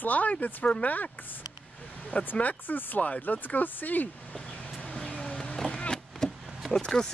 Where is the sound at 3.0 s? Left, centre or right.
Left.